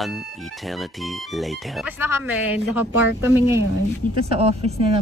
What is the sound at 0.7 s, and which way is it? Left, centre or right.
Speech, centre.